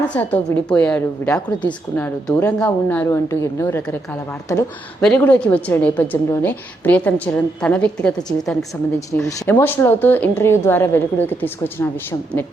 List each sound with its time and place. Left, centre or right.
0.1 s a woman's voice: centre